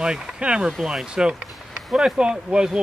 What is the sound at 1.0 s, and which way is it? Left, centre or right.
Speech, centre.